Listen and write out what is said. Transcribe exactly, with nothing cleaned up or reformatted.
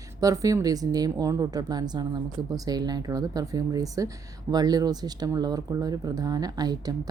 Perfume റീസിന്റെയും on rooted plants ആണ് നമുക്കിപ്പോൾ സെയിലിനായിട്ടുള്ളത്. Perfume റീസ് വള്ളി റോസ് ഇഷ്ടമുള്ളവർക്കുള്ള ഒരു പ്രധാന ഐറ്റം.